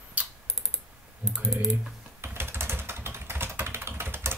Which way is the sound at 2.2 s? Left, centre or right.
Right.